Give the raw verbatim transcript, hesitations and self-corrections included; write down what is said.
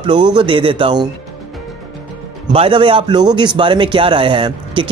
लोगों को दे देता हूँ। By the way, आप लोगों की इस बारे में क्या राय है कि?